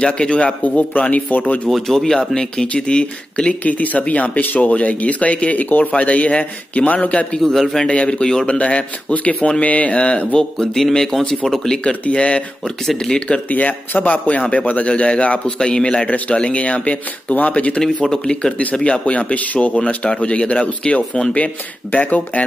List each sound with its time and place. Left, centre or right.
0.0 s speech: left
1.7 s speech: centre
2.3 s speech: left
3.6 s speech: left
7.4 s speech: centre
7.8 s speech: left
8.5 s speech: left
10.6 s speech: centre
11.8 s speech: left
12.8 s speech: centre
13.5 s speech: left
15.6 s speech: left
18.2 s speech: centre
21.9 s speech: left